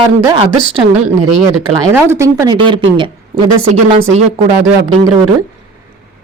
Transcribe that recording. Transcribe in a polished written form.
அதிர்ஷ்டங்கள் நிறைய இருக்கலாம். ஏதாவது திங்க் பண்ணிட்டே இருப்பீங்க, எதை செய்யலாம் செய்யக்கூடாது அப்படிங்கிற ஒரு.